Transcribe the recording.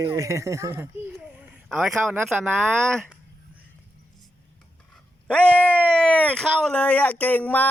เอาให้เข้านะสนะ เฮ้ยเข้าเลยอะเก่งมา